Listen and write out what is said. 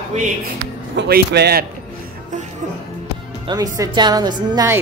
Weak. Weak man. Let me sit down on this knife.